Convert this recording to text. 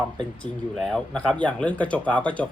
เป็นจริงอยู่แล้วนะครับ อย่างเรื่องกระจกร้าวกระจก